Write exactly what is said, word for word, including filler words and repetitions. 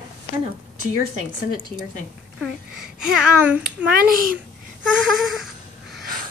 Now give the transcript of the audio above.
I know. To your thing. Send it to your thing. All right. Um, my name.